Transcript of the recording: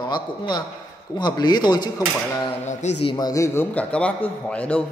Nó cũng hợp lý thôi chứ không phải là cái gì mà ghê gớm cả. Các bác cứ hỏi ở đâu.